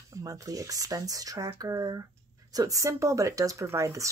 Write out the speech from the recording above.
A monthly expense tracker. So it's simple, but it does provide the